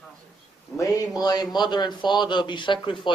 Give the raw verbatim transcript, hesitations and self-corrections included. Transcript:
May my mother and father be sacrificed.